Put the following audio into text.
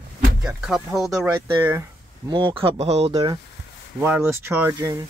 Got cup holder right there, more cup holder, wireless charging.